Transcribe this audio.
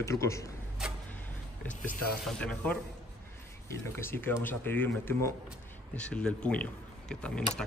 Trucos. Este está bastante mejor y lo que sí que vamos a pedir, me temo, es el del puño, que también está.